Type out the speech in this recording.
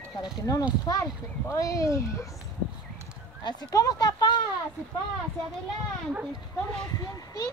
Para que no nos falte, pues. Así como está, pase, pase, adelante. Tome asientito.